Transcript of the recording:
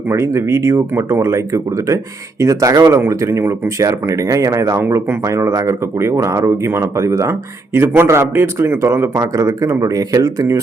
முன்னாடி இந்த வீடியோவுக்கு மட்டும் ஒரு லைக் கொடுத்துட்டு இந்த தகவலை உங்களுக்கு தெரிஞ்சவங்களுக்கும் ஷேர் பண்ணிவிடுங்க. ஏன்னா இது அவங்களுக்கும் பயனுள்ளதாக இருக்கக்கூடிய ஒரு ஆரோக்கியமான பதிவு தான். இது போன்ற அப்டேட்ஸ்கள் நீங்கள் தொடர்ந்து பார்க்குறதுக்கு நம்மளுடைய ஹெல்த் நியூஸ்.